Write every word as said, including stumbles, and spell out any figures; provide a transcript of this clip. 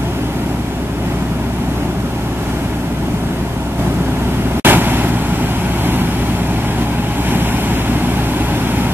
(no speech)